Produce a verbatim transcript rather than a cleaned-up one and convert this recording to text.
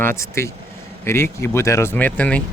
Рік і буде розмитнений.